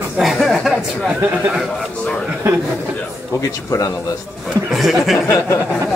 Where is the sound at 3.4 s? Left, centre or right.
Left.